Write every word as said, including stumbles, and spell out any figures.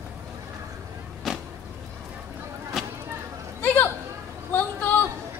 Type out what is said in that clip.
Tiga langkah.